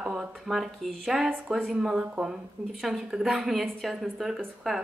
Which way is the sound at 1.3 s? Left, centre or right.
Right.